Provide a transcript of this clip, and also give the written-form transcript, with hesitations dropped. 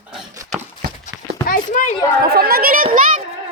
Ya İsmail ya. Kafama geliyordu lan.